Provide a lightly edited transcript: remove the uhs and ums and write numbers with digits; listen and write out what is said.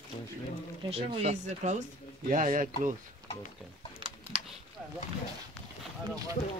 Preševo is closed? Yeah, close. Close.